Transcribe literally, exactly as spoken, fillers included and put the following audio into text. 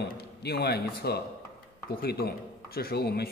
另外一侧不会动。这时候我们。